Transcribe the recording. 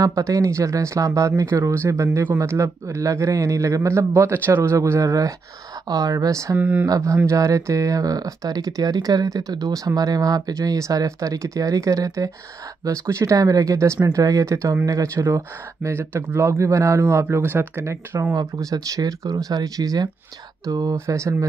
पता ही नहीं चल रहा है इस्लामाबाद में कि रोज़े बंदे को मतलब लग रहे हैं या नहीं लग रहे, मतलब बहुत अच्छा रोज़ा गुजर रहा है। और बस हम जा रहे थे, अफ्तारी की तैयारी कर रहे थे, तो दोस्त हमारे वहाँ पे जो है ये सारे अफ्तारी की तैयारी कर रहे थे। बस कुछ ही टाइम रह गए, 10 मिनट रह गए थे, तो हमने कहा चलो मैं जब तक व्लॉग भी बना लूँ, आप लोगों के साथ कनेक्ट रहूँ, आप लोगों के साथ शेयर करूँ सारी चीज़ें। तो फैसल।